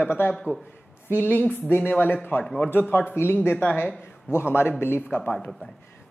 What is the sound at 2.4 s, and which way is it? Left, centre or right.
Speech, centre.